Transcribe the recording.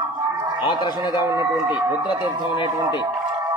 ఆకర్షణగా ఉన్నటువంటి రుద్రతీర్థం అనేటువంటి.